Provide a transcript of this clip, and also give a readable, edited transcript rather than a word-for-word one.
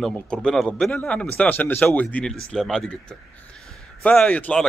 ومن قربنا لربنا، لا إحنا بنستنى عشان نشوه دين الإسلام عادي جدا. فيطلع لك.